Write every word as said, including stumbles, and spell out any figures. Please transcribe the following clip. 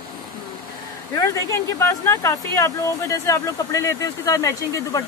Viewers देखिए इनके पास ना काफी आप लोगों को, जैसे आप लोग कपड़े लेते हैं उसके साथ मैचिंग के दुपट्टे।